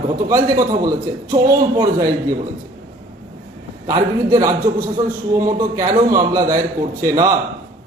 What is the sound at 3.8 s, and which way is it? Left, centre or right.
A man's voice, centre.